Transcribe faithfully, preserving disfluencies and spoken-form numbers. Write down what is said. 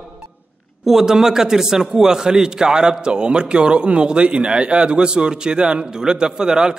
Wadamo ka tirsan kuwa Khaliijka Carabta oo markii hore u muuqday in ay aada uga soo horjeedaan dowladda federaalka.